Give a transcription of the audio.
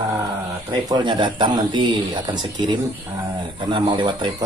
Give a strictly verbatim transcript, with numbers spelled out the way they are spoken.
Travelnya datang nanti akan saya kirim, uh, karena mau lewat travel.